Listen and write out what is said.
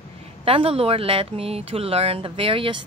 Then the Lord led me to learn the various